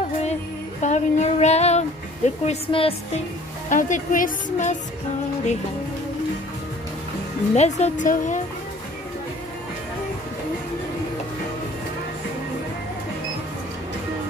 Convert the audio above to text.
Partying around the Christmas tree at the Christmas party hop. Mistletoe.